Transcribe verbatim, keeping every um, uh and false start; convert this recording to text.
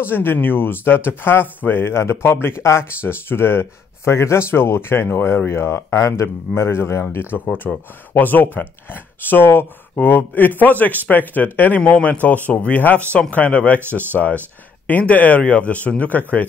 Was in the news that the pathway and the public access to the Fagradalsfjall volcano area and the Meradalir and Litla-Hraun was open. So uh, it was expected any moment also we have some kind of exercise in the area of the Sundhnúka crater.